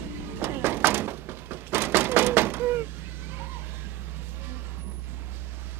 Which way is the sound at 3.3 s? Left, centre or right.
Right.